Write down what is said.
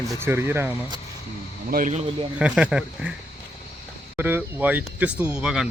ചെറിയ രാമ. നമ്മളതിലും വലിയ ഒരു വൈറ്റ് സ്തൂപ കണ്ടു.